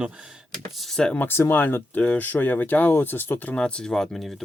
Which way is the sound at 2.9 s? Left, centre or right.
Left.